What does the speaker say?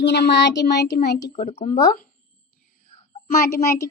ഇങ്ങനെ മാറ്റി മാറ്റി മാറ്റി കൊടുക്കുമ്പോൾ, മാറ്റി മാറ്റി.